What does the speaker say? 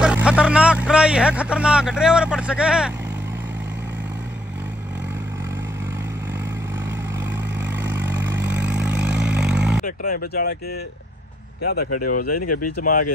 खतरनाक ट्राई है, खतरनाक ड्राइवर पड़ सके है। ट्रैक्टर है बेचारा के क्या था खड़े हो जाए इनके बीच में आगे।